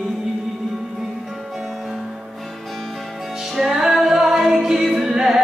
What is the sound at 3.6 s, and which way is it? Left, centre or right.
Music, centre.